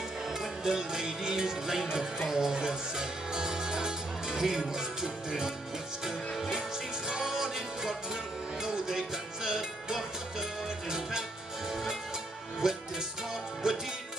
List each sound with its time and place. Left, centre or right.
0.3 s music: centre
2.5 s speech: right
7.1 s music: centre
11.7 s music: centre
12.6 s music: centre